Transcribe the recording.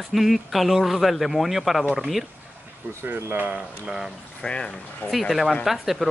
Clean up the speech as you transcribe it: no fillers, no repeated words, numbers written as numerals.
Haciendo un calor del demonio para dormir. Puse la fan. Sí, te levantaste, pero